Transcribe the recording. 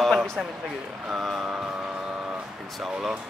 Kapan bisa lagi? Insya Allah.